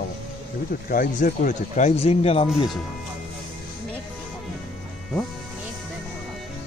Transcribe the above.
দেখেছো ট্রাইবসে করেছে, tribes India নাম দিয়েছে। হ্যাঁ।